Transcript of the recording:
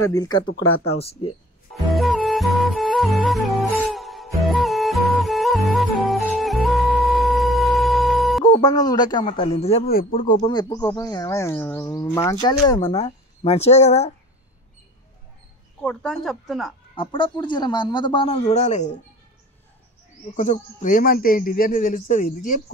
దిల్ కా తుకడా తా ఉస్కే. కోపంగా చూడకమ్మ తల్లి, ఇంతసేపు ఎప్పుడు కోపం ఎప్పుడు కోపం, మాంకాలి ఏమన్నా మనిషే కదా. కొడతా అని చెప్తున్నా. అప్పుడప్పుడు జర మన్మథ బాణాలు చూడాలి, కొంచెం ప్రేమ అంటే ఏంటి ఇది అంటే తెలుస్తుంది. ఎంతసేపు.